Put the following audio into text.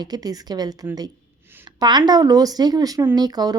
తీసుకువెళ్తుంది. పాండవులు శ్రీకృష్ణుడిని కౌరవులు.